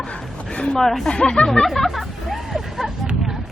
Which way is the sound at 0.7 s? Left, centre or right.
Centre.